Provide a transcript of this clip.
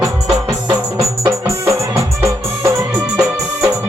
(no speech)